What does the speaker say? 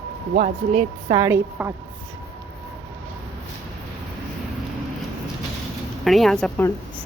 वाजलेत 5:30 आणि आज आपण.